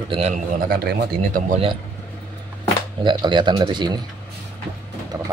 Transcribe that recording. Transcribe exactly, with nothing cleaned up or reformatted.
Dengan menggunakan remote. Ini tombolnya nggak kelihatan dari sini.